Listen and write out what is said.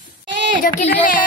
Yo quiero leer.